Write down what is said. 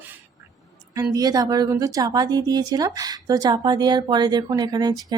দিয়ে তারপরে কিন্তু চাপা দিয়ে দিয়েছিলাম। তো চাপা দেওয়ার পরে দেখুন এখানে চিকেন।